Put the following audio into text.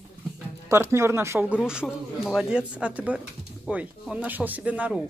Партнер нашел грушу. Молодец. А ты бы... Ой, он нашел себе нору.